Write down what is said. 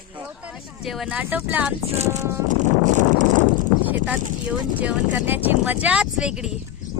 जेवण आटोपलं आमचं. शेतात येऊन जेवण करण्याची मजाच वेगळी.